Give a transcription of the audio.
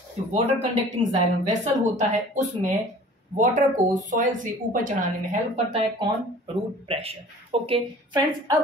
जो water conducting xylem vessel होता है उसमें वाटर को सॉइल से ऊपर चढ़ाने में हेल्प करता है कौन? Root pressure. Okay friends, अब।